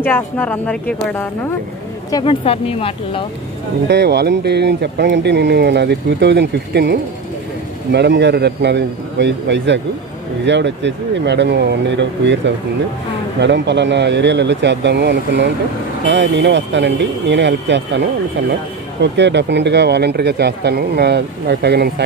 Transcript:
చేస్తున్నారు అందరికీ కూడాను. చెప్పండి సార్ మీ మాటల్లో. అంటే వాలంటీర్ చెప్పడం కంటే నేను నాది 2015 మేడం గారు నాది వైజాగ్, విజయవాడ వచ్చేసి madam 1 year 2 years అవుతుంది. మేడం పలానా ఏరియాలో వెళ్ళి చేద్దాము అనుకున్నాం అంటే నేనే వస్తానండి, నేనే హెల్ప్ చేస్తాను అనేసి అన్నా. ఓకే, డెఫినెట్గా వాలంటీర్గా చేస్తాను, నాకు తగినంత.